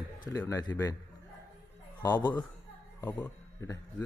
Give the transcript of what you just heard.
Chất liệu này thì bền, khó vỡ, khó vỡ. Đây này, giữa.